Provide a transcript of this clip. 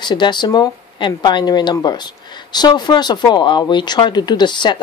Hexadecimal and binary numbers. So first of all, we try to do the setup.